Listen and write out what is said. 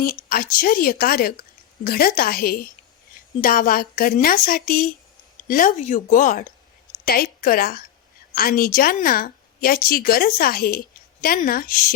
आश्चर्यकारक घडत आहे. दावा करण्यासाठी "लव you God" type करा आणि ज्यांना याची गरज आहे त्यांना.